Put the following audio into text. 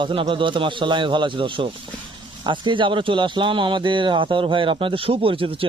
আছেন? আপনার দোয়াতে মাশাআল্লাহ আমি ভালো আছি। দর্শক, আজকে যে আবারও চলে আসলাম আমাদের আতাউর ভাইয়ের আপনাদের সুপরিচিত।